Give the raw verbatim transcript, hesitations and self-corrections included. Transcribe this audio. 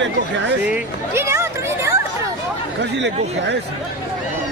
Le coge a ese. Sí. ¡Viene otro, viene otro! Casi le coge a ese.